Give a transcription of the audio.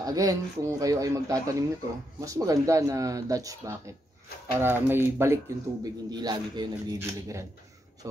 Again, kung kayo ay magtatanim nito, mas maganda na Dutch bucket para may balik yung tubig, hindi lagi kayo nagdidiligan. So,